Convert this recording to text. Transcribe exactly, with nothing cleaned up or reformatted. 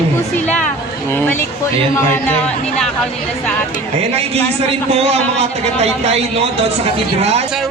Po sila. Balik po yung Ayan, partner. mga na, ninakaw nila sa atin. Ayan, nakikiisa rin po ang mga taga-Taytay, no, doon sa katedral. Sir.